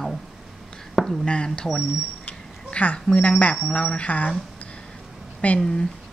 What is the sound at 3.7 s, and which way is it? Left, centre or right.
Speech, left.